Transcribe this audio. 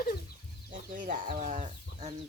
นั่นคือละว่าอัน